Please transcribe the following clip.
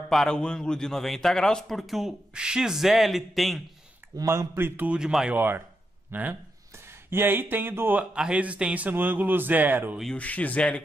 Para o ângulo de 90 graus, porque o XL tem uma amplitude maior, né? E aí, tendo a resistência no ângulo zero e o XL